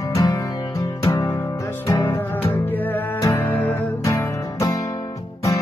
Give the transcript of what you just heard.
That's what I get.